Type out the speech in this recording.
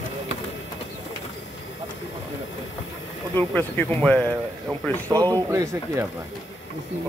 O preço aqui como é? É um preço só? Todo o preço aqui, rapaz.